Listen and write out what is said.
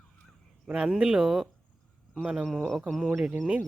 మరి అందులో మనము ఒక మూడింటిని.